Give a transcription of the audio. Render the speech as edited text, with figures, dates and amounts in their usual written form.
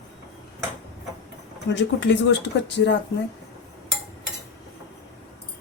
म्हणजे कुठलीच गोष्ट कच्ची राहत नाही.